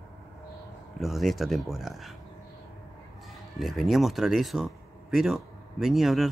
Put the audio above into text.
Los de esta temporada. Les venía a mostrar eso, pero venía a hablar.